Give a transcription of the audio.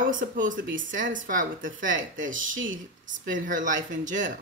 I was supposed to be satisfied with the fact that she spent her life in jail.